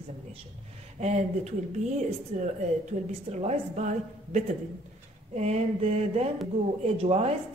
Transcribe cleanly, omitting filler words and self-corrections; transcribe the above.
Examination, and it will be sterilized by betadine, and then go edgewise.